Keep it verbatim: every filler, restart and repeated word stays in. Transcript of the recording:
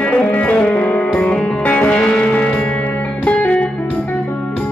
(no speech)